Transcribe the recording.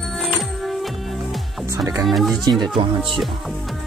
擦得干干净净的装上去啊。